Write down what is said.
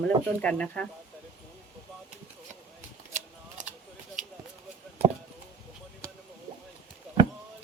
มาเริ่มต้นกันนะคะ